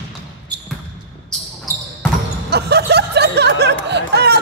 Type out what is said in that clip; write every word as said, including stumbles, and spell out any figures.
There you go. Nice.